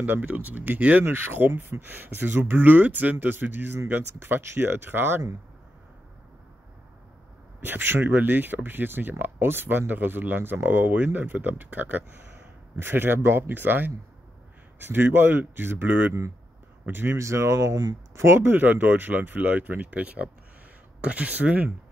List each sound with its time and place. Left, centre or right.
0.0 s speech: right
7.6 s speech: right
17.2 s speech: right
18.1 s speech: right